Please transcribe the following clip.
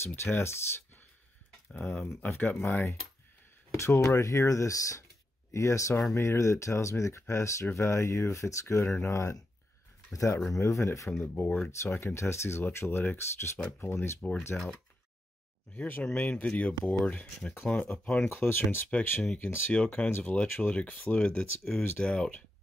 Some tests. I've got my tool right here, this ESR meter that tells me the capacitor value, if it's good or not, without removing it from the board, so I can test these electrolytics just by pulling these boards out. Here's our main video board, and upon closer inspection you can see all kinds of electrolytic fluid that's oozed out.